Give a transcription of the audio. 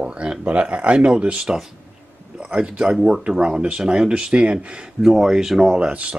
But I know this stuff. I've worked around this, and I understand noise and all that stuff.